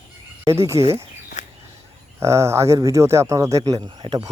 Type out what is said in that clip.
এদিকে আগের ভিডিওতে আপনারা দেখলেন এটা।